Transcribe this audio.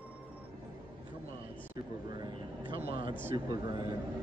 Come on, Super Grand. Come on, Super Grand.